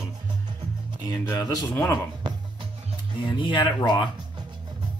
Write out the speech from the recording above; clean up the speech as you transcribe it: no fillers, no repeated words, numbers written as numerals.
And this was one of them. And he had it raw.